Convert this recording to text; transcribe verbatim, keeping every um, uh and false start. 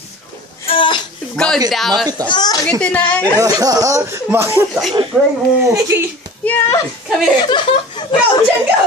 Uh, Go down. 負けた。負けてない。負けた。 Great Wolf. Mickey, Yeah. Come here. Go, Jen, go.